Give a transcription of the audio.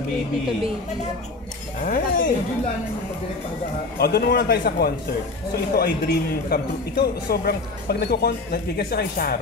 Baby. Tita Baby. Ay! O, doon muna tayo sa concert. So, ito ay dream come true. Ikaw, sobrang, pag nagkikesa kay Sharon,